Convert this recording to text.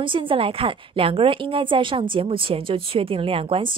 从现在来看，两个人应该在上节目前就确定恋爱关系。